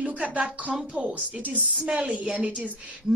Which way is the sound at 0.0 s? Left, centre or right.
Right.